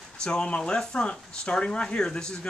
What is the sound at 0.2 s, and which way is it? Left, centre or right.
Speech, centre.